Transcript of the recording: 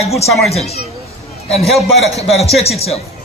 Good Samaritans and helped by the church itself.